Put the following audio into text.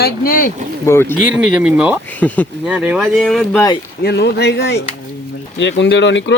બહુ ગીરની જમીનમાં હો. ત્યાં રેવા દે એમ જ ભાઈ, ત્યાં નો થઈ ગઈ. એક ઉંદેડો નીકળ્યો.